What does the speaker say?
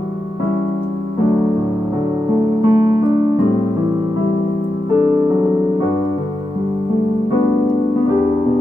(no speech)